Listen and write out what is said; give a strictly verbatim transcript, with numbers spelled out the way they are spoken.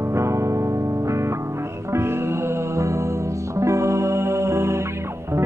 I've built my.